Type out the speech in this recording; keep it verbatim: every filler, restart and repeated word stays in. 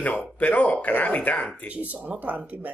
No, però canali tanti. Ci sono tanti.